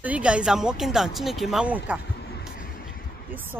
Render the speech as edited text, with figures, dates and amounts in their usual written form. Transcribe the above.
You guys, I'm walking down. Chineke ma nka. This.